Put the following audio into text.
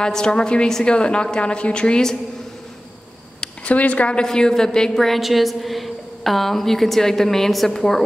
Bad storm a few weeks ago that knocked down a few trees. So we just grabbed a few of the big branches. You can see like the main support.